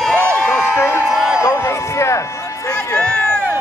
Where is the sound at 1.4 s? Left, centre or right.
Left.